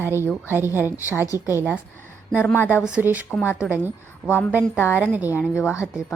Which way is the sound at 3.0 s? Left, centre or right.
Right.